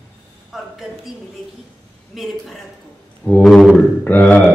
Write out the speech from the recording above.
और गद्दी मिलेगी मेरे भरत को। Hold.